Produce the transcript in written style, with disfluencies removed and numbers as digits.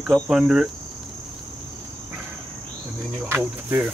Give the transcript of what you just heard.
Up under it, and then you'll hold it there.